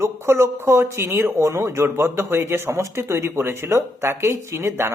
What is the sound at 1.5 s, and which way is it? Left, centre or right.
Speech, right.